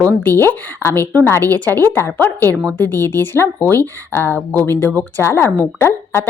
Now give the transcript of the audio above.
দিয়ে আমি একটু নাড়িয়ে চাড়িয়ে তারপর এর মধ্যে দিয়ে দিয়েছিলাম ওই গোবিন্দভোগ চাল আর মুগ ডাল। আর।